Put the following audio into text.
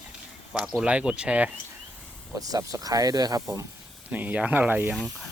ฝากกดไลค์กดแชร์ กด Subscribe ด้วยครับผม นี่ยางอะไรยัง